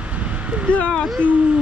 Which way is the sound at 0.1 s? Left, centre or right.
Right.